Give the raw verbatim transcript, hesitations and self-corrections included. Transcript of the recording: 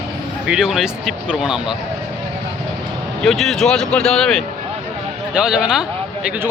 Video কোনো skip করবো না আমরা। কেউ যদি যোগাযোগ করে দেওয়া যাবে? দেওয়া যাবে না? একটু।